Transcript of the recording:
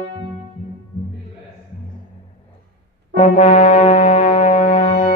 (no speech)